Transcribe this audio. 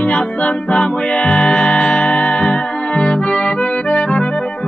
Minha santa mulher.